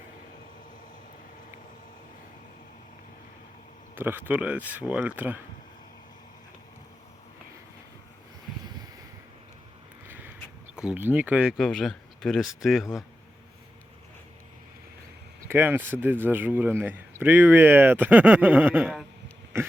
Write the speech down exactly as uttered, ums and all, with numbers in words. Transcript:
Тракторець Вальтра. Клубніка, яка вже перестигла. Кен сидить зажурений. Привіт! Привіт.